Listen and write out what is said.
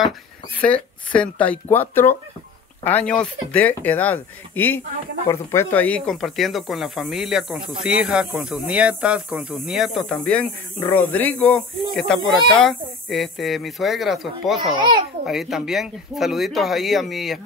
64 años de edad. Y por supuesto ahí compartiendo con la familia, con sus hijas, con sus nietas, con sus nietos también. Rodrigo, que está por acá, mi suegra, su esposa, ¿va? Ahí también. Saluditos ahí a mi